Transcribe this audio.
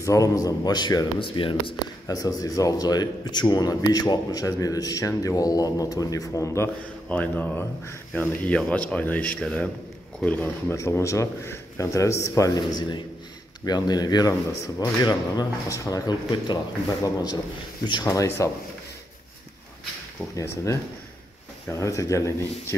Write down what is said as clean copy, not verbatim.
Zalimizdan bosh yerimiz, bu yerimiz asosiy zal joyi 3 10 5 60 razmerda tushgan, devorlar натольный fonda, ayna, ya'ni yog'och ayna eshiklari qo'yilgan, hurmatli obunachilar. Bu yon tarafi спальня miz yine. Bu yoqda yana verandasi bor. Verandani oshxona qilib qo'yibdilar, hurmatli obunachilar. 3 xona hisob. Кухня sini yana o'tirganlarning ikki.